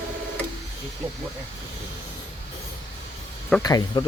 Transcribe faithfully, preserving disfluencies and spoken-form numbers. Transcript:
ติดครบหมดไง รถไข่รถ